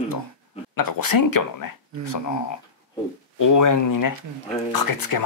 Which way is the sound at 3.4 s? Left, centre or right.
Left.